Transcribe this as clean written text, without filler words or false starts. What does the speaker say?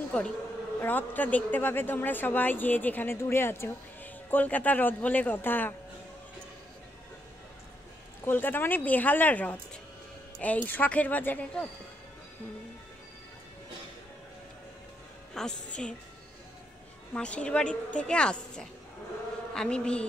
করি। রথটা দেখতে পাবে তোমরা সবাই, যে যেখানে দূরে আছো। কলকাতার রথ বলে কথা, কলকাতা মানে বেহালার রথ, এই শখের বাজারের রথ। আসছে মাসির বাড়ির থেকে আসছে। আমি।